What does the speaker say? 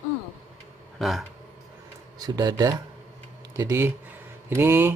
Nah, sudah ada. Jadi ini.